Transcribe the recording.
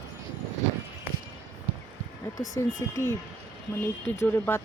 এত সেন্সিটিভ, মানে একটু জোরে।